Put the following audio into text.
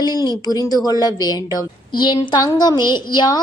நீ புரிந்து கொள்ள வேண்டும். என் தங்கமே, யார்.